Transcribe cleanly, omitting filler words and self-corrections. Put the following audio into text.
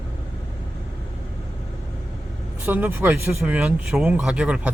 썬루프가 있었으면 좋은 가격을